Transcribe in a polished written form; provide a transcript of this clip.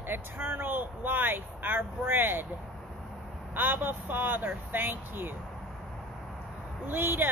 Eternal life, our bread. Abba Father, thank you. Lead